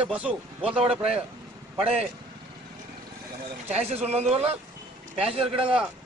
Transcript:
Bus బోల్తా పడే chances ఉన్నందువల్ల ప్యాసింజర్ కూడా.